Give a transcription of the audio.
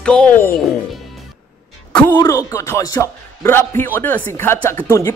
Go คุโรโกะ Toy Shop รับ pre-order สินค้าจากการ์ตูนญี่